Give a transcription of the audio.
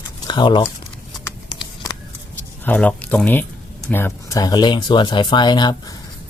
เข้าล็อกตรงนี้นะครับ สายคันเร่งส่วนสายไฟนะครับ